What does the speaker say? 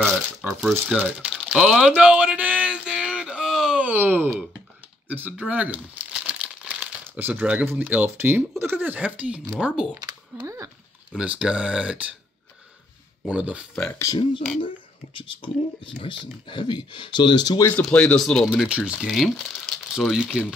All right, our first guy. Oh, I know what it is, dude. Oh, it's a dragon. It's a dragon from the elf team. Oh, look at this hefty marble. Wow. And it's got one of the factions on there, which is cool. It's nice and heavy. So there's two ways to play this little miniatures game. So you can